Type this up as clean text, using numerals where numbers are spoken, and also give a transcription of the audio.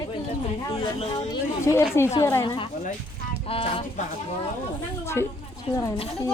ชื่อ FC ชื่ออะไรนะ 30 บาทพอ ชื่ออะไรนะที่